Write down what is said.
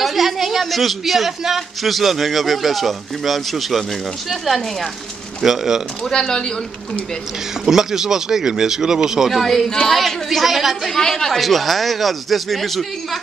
Schlüsselanhänger mit Bieröffner. Schlüsselanhänger wäre besser. Gib mir einen Schlüsselanhänger. Schlüsselanhänger. Ja. Oder Lolli und Gummibärchen. Und macht ihr sowas regelmäßig oder bloß heute? Nein, sie heiratet. Also heiratest, deswegen bist du.